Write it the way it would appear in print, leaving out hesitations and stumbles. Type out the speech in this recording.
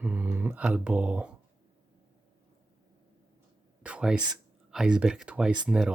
Albo Twice Iceberg Twice Nero.